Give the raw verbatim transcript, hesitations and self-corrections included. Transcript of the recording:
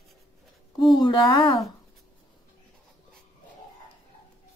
कूड़ा।